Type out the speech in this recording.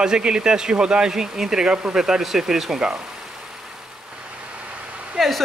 Fazer aquele teste de rodagem e entregar para o proprietário ser feliz com o carro. E é isso.